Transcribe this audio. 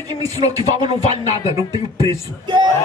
Que me ensinou que valor não vale nada, não tem o preço.